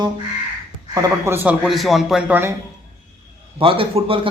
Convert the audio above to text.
ফটাফট করে সলভ করেছি 1.1-এ। ভারতের ফুটবল খেলা।